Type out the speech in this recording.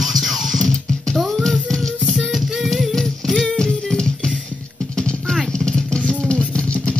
Dolazim do себе. Ajde, požuri.